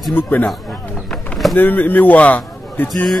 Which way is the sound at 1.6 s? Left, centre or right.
Left.